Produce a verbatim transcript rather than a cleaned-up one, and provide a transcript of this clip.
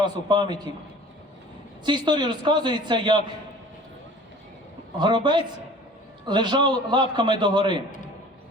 У пам'яті. В цій історії розказується, як горобець лежав лапками догори.